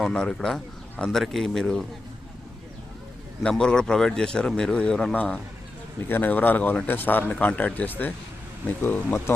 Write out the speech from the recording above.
ఉన్నారు ఇక్కడ. అందరికీ మీరు నెంబర్ కూడా ప్రొవైడ్ చేశారు. మీరు ఎవరన్నా మీకేమైనా వివరాలు కావాలంటే సార్ని కాంటాక్ట్ చేస్తే మీకు మొత్తం.